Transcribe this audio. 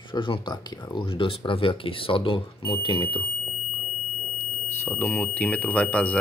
Deixa eu juntar aqui, ó, os dois para ver aqui, só do multímetro. Só do multímetro vai para